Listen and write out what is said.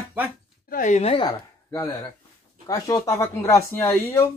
Vai. Aí, né, cara? Galera, o cachorro tava com gracinha aí, eu